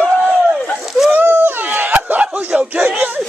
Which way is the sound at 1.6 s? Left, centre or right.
Right.